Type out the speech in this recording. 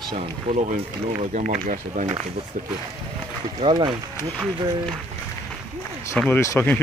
ישן, פה לא רואים כלום, אבל גם הר געש עדיין יפה, בוא תסתכל. תקרא להם, מיקי. Somebody's talking.